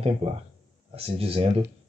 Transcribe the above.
Contemplar. Assim dizendo,